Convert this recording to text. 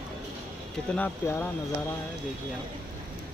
कितना प्यारा नज़ारा है, देखिए आप।